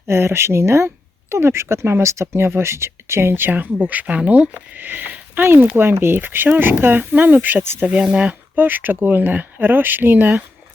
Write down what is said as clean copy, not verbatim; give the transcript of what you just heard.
Rośliny. Tu na przykład mamy stopniowość cięcia bukszpanu, a im głębiej w książkę mamy przedstawione poszczególne rośliny.